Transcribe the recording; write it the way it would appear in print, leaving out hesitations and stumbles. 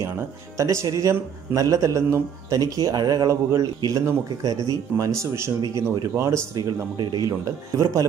തന്റെ ശരീരം നല്ലതല്ലെന്നും തനിക്ക് അഴകളവുകൾ ഇല്ലെന്നുമൊക്കെ കരുതി മനസ്സ് വിഷമിപ്പിക്കുന്ന ഒരുപാട് സ്ത്രീകൾ നമ്മുടെ ഇടയിലുണ്ട്. ഇവർ.